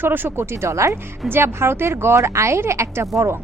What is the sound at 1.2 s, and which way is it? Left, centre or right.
A woman's voice, right.